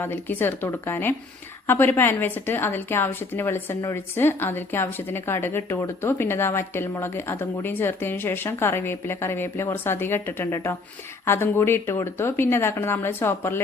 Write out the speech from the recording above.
അതിലേക്ക് ചേർത്ത് കൊടുക്കാനേ. അപ്പോൾ ഒരു പാൻ വെച്ചിട്ട് അതിലേക്ക് ആവശ്യത്തിന് വെളിച്ചെണ്ണ ഒഴിച്ച് അതിലേക്ക് ആവശ്യത്തിന് കടുക് ഇട്ട് കൊടുത്തു. പിന്നെ ഇതാ വറ്റൽമുളക് അതും കൂടിയും ചേർത്തതിന് ശേഷം കറിവേപ്പില കുറച്ച് അധികം ഇട്ടിട്ടുണ്ട് കേട്ടോ, അതും കൂടി ഇട്ട് കൊടുത്തു. പിന്നെ ഇതാക്കണം നമ്മൾ ചോപ്പറിൽ